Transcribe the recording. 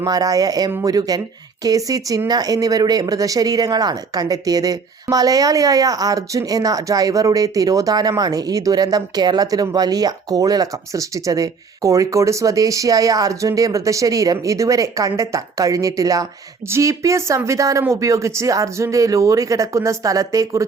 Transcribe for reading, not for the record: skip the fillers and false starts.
മാരായ M Murugan, KC ചിന്ന എന്നിവരുടെ മൃതശരീരങ്ങളാണ് കണ്ടെത്തിയത്. മലയാളിയായ അർജുൻ എന്ന ഡ്രൈവറുടെ തിരോധാനമാണ് ഈ ദുരന്തം കേരളത്തിലും വലിയ കോളിളക്കം സൃഷ്ടിച്ചത്. കോഴിക്കോട് സ്വദേശിയായ അർജുന്റെ മൃതശരീരം ഇതുവരെ കണ്ടെത്താൻ കഴിഞ്ഞിട്ടില്ല. GPS സംവിധാനം ഉപയോഗിച്ച് അർജുന്റെ ലോറി കിടക്കുന്ന സ്ഥലത്തെക്കുറിച്ച്.